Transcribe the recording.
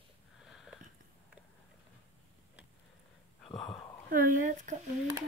Oh. Oh yeah, it's got really.